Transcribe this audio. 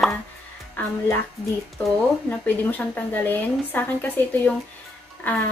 Lock dito na pwede mo siyang tanggalin. Sa akin kasi ito yung